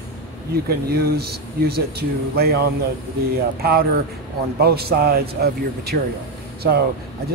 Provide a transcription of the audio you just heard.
You can use it to lay on the powder on both sides of your material. So I just